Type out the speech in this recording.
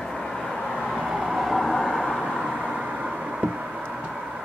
(no speech)